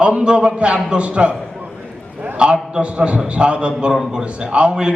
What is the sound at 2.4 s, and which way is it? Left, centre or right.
A man's voice, right.